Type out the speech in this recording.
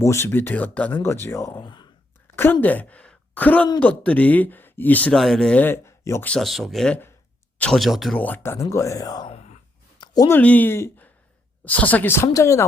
모습이 되었다는 거지요. 그런데 그런 것들이 이스라엘의 역사 속에 젖어 들어왔다는 거예요. 오늘 이 사사기 3장에